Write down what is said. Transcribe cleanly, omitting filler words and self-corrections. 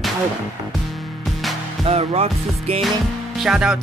Hold on. Roxas Gaming. Shout out.